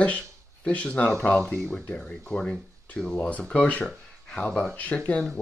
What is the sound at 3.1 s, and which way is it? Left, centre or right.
Speech, left.